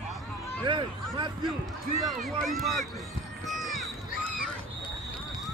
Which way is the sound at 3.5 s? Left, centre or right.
Centre.